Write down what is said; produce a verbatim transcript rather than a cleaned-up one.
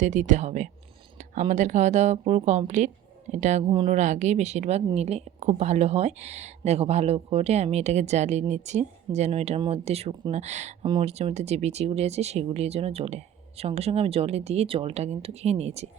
দিতে হবে। আমাদের খাওয়া দাওয়া পুরো কমপ্লিট। এটা ঘুমানোর আগেই বেশিরভাগ নিলে খুব ভালো হয়। দেখো ভালো করে আমি এটাকে জ্বালিয়ে নিচ্ছি, যেন এটার মধ্যে শুকনা মরিচের মধ্যে যে বিচিগুলি আছে সেগুলি যেন জ্বলে। সঙ্গে সঙ্গে আমি জলে দিয়ে জলটা কিন্তু খেয়ে নিয়েছি।